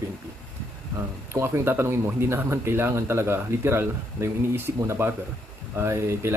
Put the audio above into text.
PNP. Kung ako yung tatanungin mo, hindi naman kailangan talaga literal na yung iniisip mo na buffer ay kailangan.